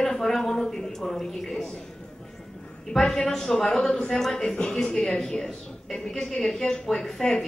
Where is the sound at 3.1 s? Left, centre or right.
Centre.